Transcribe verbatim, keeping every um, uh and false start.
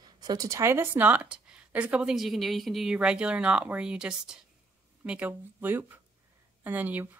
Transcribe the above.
So to tie this knot, there's a couple things you can do. You can do your regular knot where you just make a loop and then you